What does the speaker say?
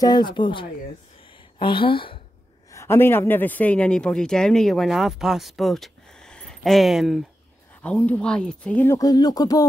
But I mean, I've never seen anybody down here when I've passed, but I wonder why it's here. Look above.